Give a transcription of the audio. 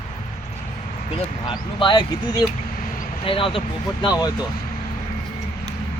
પેલો માટલું બાય કીધું તે થઈને આવતો પોપટ ના હોય તો.